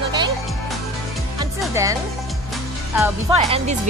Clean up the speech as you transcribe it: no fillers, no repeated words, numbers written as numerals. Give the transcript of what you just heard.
Okay? Until then, before I end this